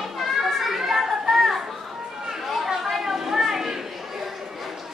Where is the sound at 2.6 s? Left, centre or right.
Centre.